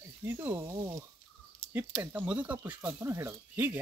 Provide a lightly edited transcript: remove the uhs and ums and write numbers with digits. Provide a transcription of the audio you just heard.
ಇದು ಹಿಪ್ಪೆ ಅಂತ ಮುದುಕ ಪುಷ್ಪ ಅಂತಲೂ ಹೇಳೋದು. ಹೀಗೆ.